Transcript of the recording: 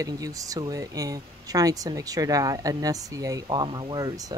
Getting used to it and trying to make sure that I enunciate all my words.